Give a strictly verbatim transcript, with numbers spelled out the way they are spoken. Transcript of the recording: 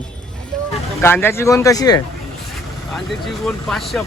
कांद्याची गोण कशी आहे? कांद्याची गोण पाचशे.